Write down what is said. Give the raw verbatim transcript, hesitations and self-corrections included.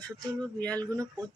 সত্যি বলবো বিড়ালগুলো।